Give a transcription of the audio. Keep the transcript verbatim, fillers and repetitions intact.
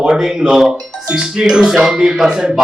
Voting లో sixty to seventy percent.